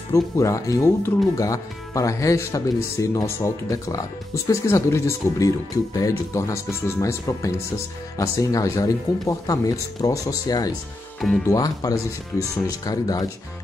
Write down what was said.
Procurar em outro lugar para restabelecer nosso autodeclaro. Os pesquisadores descobriram que o tédio torna as pessoas mais propensas a se engajar em comportamentos pró-sociais, como doar para as instituições de caridade,